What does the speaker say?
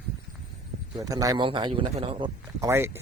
เผื่อท่านใดมองหาอยู่นะพี่น้องรถเอาไว้